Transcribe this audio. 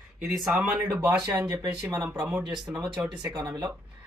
ఇది సామాన్యుడు భాష అని చెప్పేసి మనం ప్రమోట్ చేస్తున్నాము చౌటీస్ ఎకానమీలో.